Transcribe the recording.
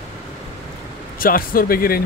400 रुपये की रेंज।